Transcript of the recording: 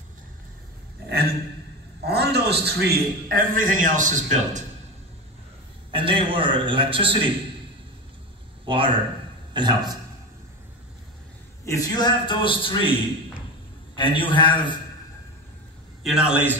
And on those three, everything else is built. And they were electricity, water, and health. If you have those three and you're not lazy.